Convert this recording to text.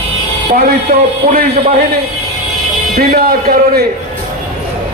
পালিত পুলিশ বাহিনী বিনা কারণে।